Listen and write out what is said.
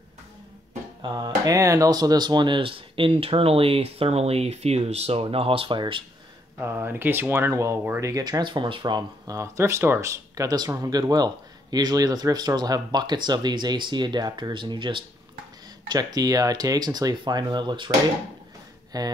And also this one is internally thermally fused, so no house fires. And in case you're wondering, well, where do you get transformers from? Thrift stores. Got this one from Goodwill. Usually the thrift stores will have buckets of these AC adapters, and you just check the tags until you find one that looks right.